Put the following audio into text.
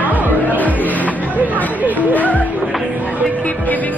They keep giving.